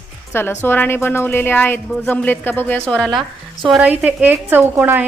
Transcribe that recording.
चला, स्वराने बनवलेले आहेत, जमलेत का बघूया स्वराला. स्वरा, इथे एक चौकोन आहे.